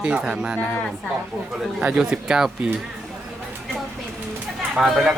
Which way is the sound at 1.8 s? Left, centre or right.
Centre.